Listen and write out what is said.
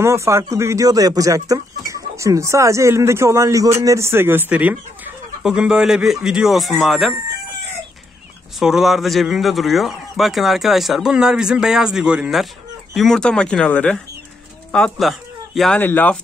Bunu farklı bir video da yapacaktım. Şimdi sadece elimdeki olan ligorinleri size göstereyim. Bugün böyle bir video olsun madem. Sorular da cebimde duruyor. Bakın arkadaşlar, bunlar bizim beyaz ligorinler. Yumurta makineleri. Atla. Yani laf.